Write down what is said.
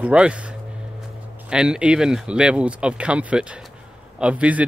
Growth and even levels of comfort of visiting.